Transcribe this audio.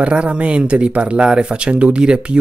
Raramente di parlare, facendo udire più.